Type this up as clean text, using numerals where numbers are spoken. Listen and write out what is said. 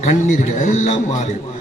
கண்ணீர்கள் எல்லாம் மாறி.